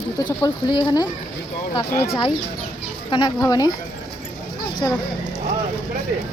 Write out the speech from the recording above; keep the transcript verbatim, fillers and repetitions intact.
জুতো চপ্পল খুলি এখানে, তারপরে যাই কনক ভবনে। চলো।